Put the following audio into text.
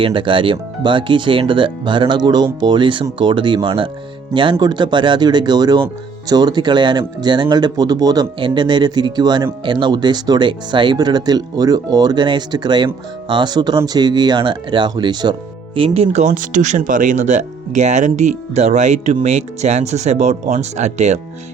ചെയ്യേണ്ട കാര്യം. ബാക്കി ചെയ്യേണ്ടത് ഭരണകൂടവും പോലീസും കോടതിയുമാണ്. ഞാൻ കൊടുത്ത പരാതിയുടെ ഗൗരവം ചോർത്തിക്കളയാനും ജനങ്ങളുടെ പൊതുബോധം എന്റെ നേരെ തിരിക്കുവാനും എന്ന ഉദ്ദേശത്തോടെ സൈബറിടത്തിൽ ഒരു ഓർഗനൈസ്ഡ് ക്രൈം ആസൂത്രണം ചെയ്യുകയാണ് രാഹുൽ ഈശ്വർ. ഇന്ത്യൻ കോൺസ്റ്റിറ്റ്യൂഷൻ പറയുന്നത് guarantee the right to make choices about one's attire.